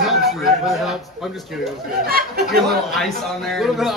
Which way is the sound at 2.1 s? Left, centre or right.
Right.